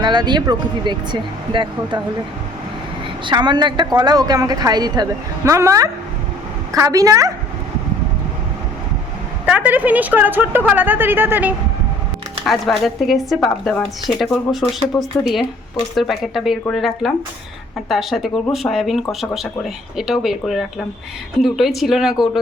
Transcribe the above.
জানালা দিয়ে প্রকৃতি দেখছে। দেখো তাহলে, সামান্য একটা কলা ওকে আমাকে খাইয়ে দিতে হবে। মামা খাবি না? তাড়াতাড়ি ফিনিশ করো, ছোট্ট কলা, তাড়াতাড়ি তাড়াতাড়ি। আজ বাজার থেকে এসছে পাবদা মাছ, সেটা করবো সর্ষে পোস্ত দিয়ে। পোস্তর প্যাকেটটা বের করে রাখলাম, আর তার সাথে করবো সয়াবিন কষা কষা করে, এটাও বের করে রাখলাম। দুটোই ছিল না কৌটো।